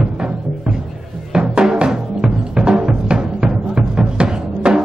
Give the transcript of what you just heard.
(no speech)